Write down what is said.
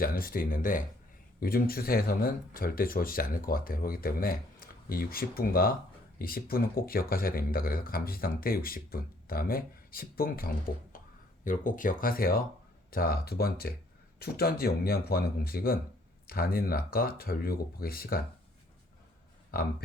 않을 수도 있는데 요즘 추세에서는 절대 주어지지 않을 것 같아요. 그렇기 때문에 이 60분과 이 10분은 꼭 기억하셔야 됩니다. 그래서 감시 상태 60분, 그 다음에 10분 경보, 이걸 꼭 기억하세요. 자, 두 번째, 축전지 용량 구하는 공식은 단위는 아까 전류 곱하기 시간, 암페어.